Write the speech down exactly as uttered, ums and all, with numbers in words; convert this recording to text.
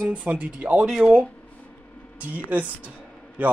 Von D D Audio. Die ist ja